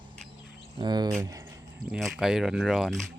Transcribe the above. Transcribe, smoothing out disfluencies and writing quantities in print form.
เอ้ย เหนียวไก่ร้อนๆ